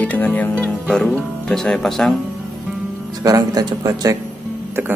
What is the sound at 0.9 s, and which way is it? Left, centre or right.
Speech, centre.